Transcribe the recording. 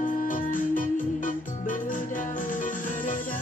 Bedau.